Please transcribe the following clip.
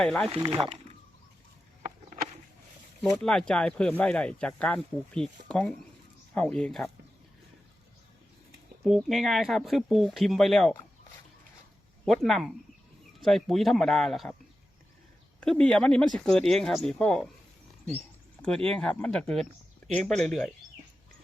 หลายปีครับ ลดรายจ่ายเพิ่มรายได้จากการปลูกพริกของเฮาเองครับ ปลูกง่ายๆครับ คือปลูกทิมไว้แล้ว รดน้ำ ใส่ปุ๋ยธรรมดาแหละครับ คือเบี้ยมันนี่มันสิเกิดเองครับ นี่พ่อ นี่เกิดเองครับ มันจะเกิดเองไปเรื่อยๆ